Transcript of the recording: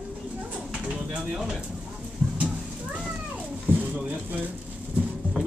We're going down the elevator. Why? We're going to go the escalator.